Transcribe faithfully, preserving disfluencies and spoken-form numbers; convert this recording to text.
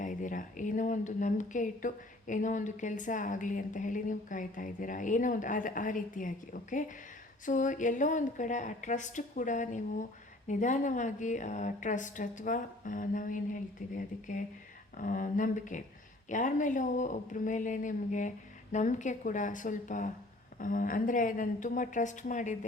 ಇದ್ದೀರಾ. ಏನೋ ಒಂದು ನಂಬಿಕೆ ಇಟ್ಟು ಏನೋ ಒಂದು ಕೆಲಸ ಆಗಲಿ ಅಂತ ಹೇಳಿ ನೀವು ಕಾಯ್ತಾ ಇದ್ದೀರಾ, ಏನೋ ಒಂದು ಅದು ಆ ರೀತಿಯಾಗಿ. ಓಕೆ, ಸೊ ಎಲ್ಲೋ ಒಂದು ಕಡೆ ಆ ಟ್ರಸ್ಟ್ ಕೂಡ ನೀವು ನಿಧಾನವಾಗಿ ಟ್ರಸ್ಟ್ ಅಥವಾ ನಾವೇನು ಹೇಳ್ತೀವಿ ಅದಕ್ಕೆ, ನಂಬಿಕೆ, ಯಾರ ಮೇಲೋ ಒಬ್ಬರ ಮೇಲೆ ನಿಮಗೆ ನಂಬಿಕೆ ಕೂಡ ಸ್ವಲ್ಪ, ಅಂದರೆ ನಾನು ತುಂಬ ಟ್ರಸ್ಟ್ ಮಾಡಿದ್ದೆ.